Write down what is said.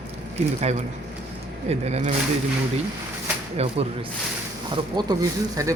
কিন্তু খাইব না। এই দেন, এর মধ্যে এই যে মুড়ি এ অপর রয়েছে, আরো কত কিছু সাইডে।